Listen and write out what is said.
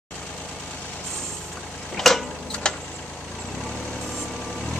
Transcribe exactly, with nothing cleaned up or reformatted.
(no speech)